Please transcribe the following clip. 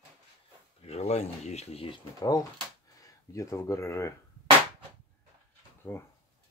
При желании, если есть металл где-то в гараже, то